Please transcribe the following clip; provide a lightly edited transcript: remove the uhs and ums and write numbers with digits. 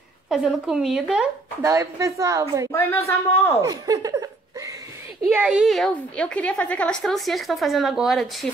Fazendo comida. Dá oi pro pessoal, mãe. Oi, meus amor. E aí, eu queria fazer aquelas trancinhas que estão fazendo agora, tipo.